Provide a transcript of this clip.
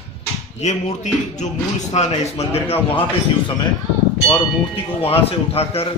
ये मूर्ति जो मूल स्थान है इस मंदिर का वहाँ पे थी उस समय, और मूर्ति को वहाँ से उठाकर।